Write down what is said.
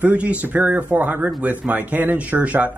Fuji Superia 400 with my Canon Sure Shot